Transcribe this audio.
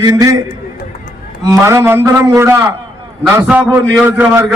జరిగింది. మనమందరం కూడా నర్సాపూర్ నియోజకవర్గ.